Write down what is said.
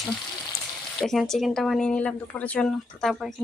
তো এখানে চিকেনটা বানিয়ে নিলাম দুপুরের জন্য। তো তারপর এখানে।